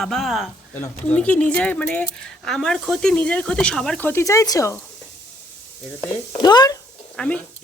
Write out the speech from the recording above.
বাবা, তুমি কি নিজের মানে আমার ক্ষতি, নিজের ক্ষতি, সবার ক্ষতি চাইছো? এটাতে ধর আমি।